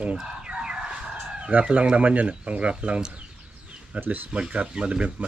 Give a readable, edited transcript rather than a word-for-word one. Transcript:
Rough lang naman yan, eh. Pang rough lang. At least mag-cut,